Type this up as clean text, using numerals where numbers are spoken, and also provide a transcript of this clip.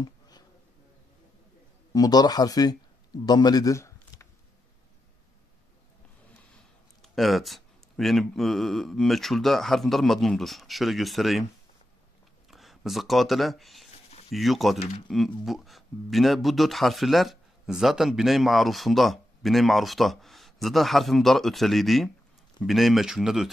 Mudari harfi dammelidir. Evet. Yani meçhulde harf mudari madmumdur. Şöyle göstereyim. Mesela katele yukatil. Bu dört harfler zaten bine-i marufta zaten harf-i mudari ötreliydi. Bine-i meçhulünde de.